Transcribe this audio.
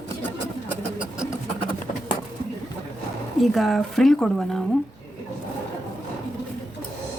ಈಗ ಫ್ರಿಲ್ ಕೊಡುವ ನಾವು.